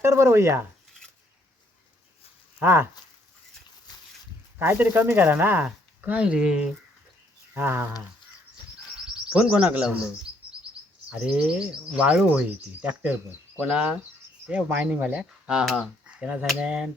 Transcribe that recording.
तर बरं भैया, हा काहीतरी कमी करा ना. काय रे? हा हा हा. फोन कोणाक लावलो? अरे वाळू होई ती ट्रॅक्टर पण. कोणा? ते मायनिंगवाल्या. हा हा. त्यांना झाल्यान.